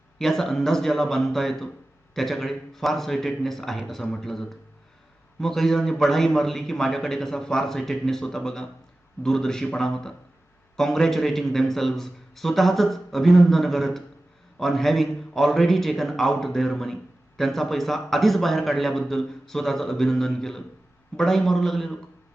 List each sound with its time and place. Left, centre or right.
0.2 s a man's voice: centre